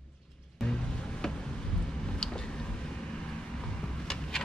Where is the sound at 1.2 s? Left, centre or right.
Centre.